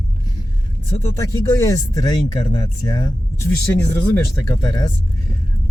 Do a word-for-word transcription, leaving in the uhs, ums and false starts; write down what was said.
Co to takiego jest reinkarnacja? Oczywiście nie zrozumiesz tego teraz.